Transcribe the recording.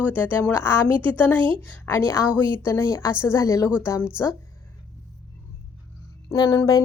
होत्या, त्यामुळं आम्ही तिथं नाही आणि आहो इथं नाही असं झालेलं होतं आमचं. नणंदबाई.